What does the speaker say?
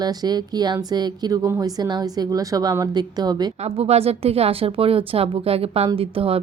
আসে, কি আনছে, কিরকম হয়েছে না হয়েছে, এগুলো সব আমার দেখতে হবে। আব্বু বাজার থেকে আসার পরে হচ্ছে আব্বুকে আগে পান দিতে হয়।